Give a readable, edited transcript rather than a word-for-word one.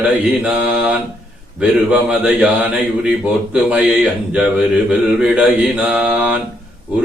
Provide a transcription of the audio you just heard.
விடகினான். வெறுவமத யானை உரி போர்த்துமையை அஞ்ச வெறுவில் விடகினான்.